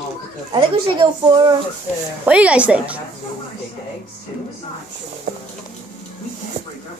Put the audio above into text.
I think we should go for... What do you guys think?